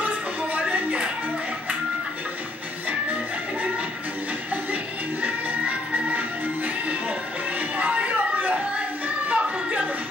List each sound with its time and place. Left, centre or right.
0.0 s music: right
5.2 s music: right
7.7 s a sound: right